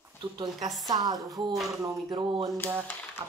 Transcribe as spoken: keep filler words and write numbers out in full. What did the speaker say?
Tutto incassato, forno, microonde.